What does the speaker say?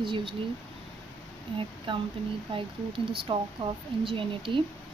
Is usually accompanied by growth in the stock of ingenuity.